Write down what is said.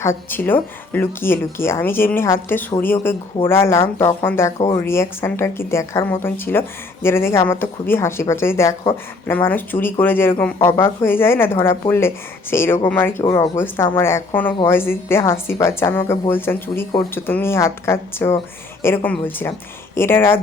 খাচ্ছিল লুকিয়ে লুকিয়ে। আমি যেমনি হাতটা সরিয়ে ওকে ঘোরালাম, তখন দেখো ওর রিয়াকশানটা আর কি দেখার মতন ছিল, যেটা দেখে আমার তো খুবই হাসি পাচ্ছে। দেখো মানে মানুষ চুরি করে যেরকম অবাক হয়ে যায় না ধরা পড়লে, সেই রকম আর কি ওর অবস্থা। আমার এখনও ভয়েস দিতে হাসি পাচ্ছে। আমি ওকে বলছিলাম চুরি করছো তুমি, হাত খাচ্ছ, এরকম বলছিলাম। এটা রাত।